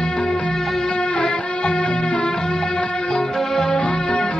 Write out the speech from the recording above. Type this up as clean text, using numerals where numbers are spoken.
(no speech)